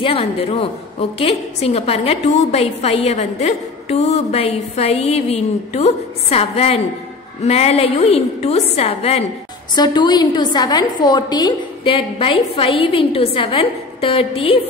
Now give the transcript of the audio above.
வந்துடும். Okay, so இங்க பாருங்க, 2 by 5 வந்து 2 by 5 into 7 மேலையும் into 7. So 2 into 7 14 divide by 5 into 7 35.